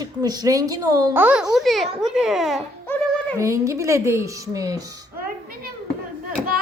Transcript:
Çıkmış. Rengi ne olmuş? Ay, o ne? O ne? O ne? O ne? Rengi bile değişmiş. Öğretmenim.